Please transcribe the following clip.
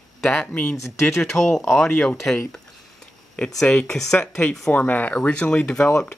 DAT means digital audio tape. It's a cassette tape format originally developed